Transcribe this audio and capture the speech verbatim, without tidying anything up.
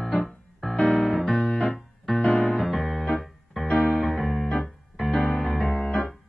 (no speech)